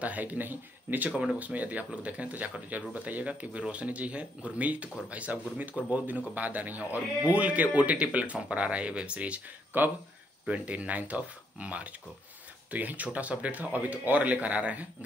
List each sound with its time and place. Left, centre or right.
0.0 s speech: right
9.7 s speech: right
10.4 s speech: right